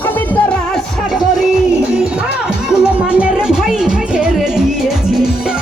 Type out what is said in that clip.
আমি তোর আশা করি, কুলমানের ভয় ছেড়ে দিয়েছি।